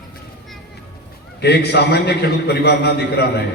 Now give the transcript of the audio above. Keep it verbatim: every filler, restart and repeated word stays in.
કે એક સામાન્ય ખેડૂત પરિવારના દીકરાને.